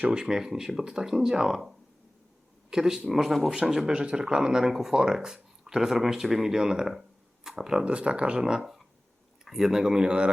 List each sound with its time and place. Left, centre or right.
0.1 s speech: centre
3.5 s speech: centre
7.9 s speech: right